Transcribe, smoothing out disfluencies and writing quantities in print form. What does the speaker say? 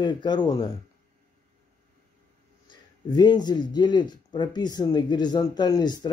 Корона. Вензель делит прописанные горизонтальные